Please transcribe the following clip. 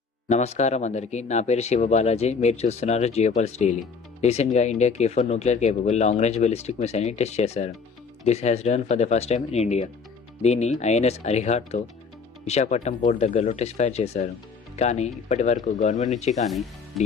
నమస్కారం అందరికీ, నా పేరు శివబాలాజీ, మీరు చూస్తున్నారు జియోపల్స్ డైలీ. రీసెంట్గా India K4 nuclear capable long range ballistic మిసైల్ని test చేశారు. This has done for the first time in India. దీన్ని ఐఎన్ఎస్ అరిహాంత్తో విశాఖపట్నం పోర్ట్ దగ్గరలో టెస్ట్ ఫైర్ చేశారు. కానీ ఇప్పటి వరకు గవర్నమెంట్ నుంచి కానీ